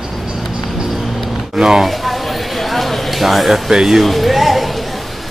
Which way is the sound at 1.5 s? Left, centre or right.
Centre.